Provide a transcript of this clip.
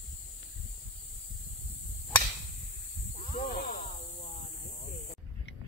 자, 우와, nice.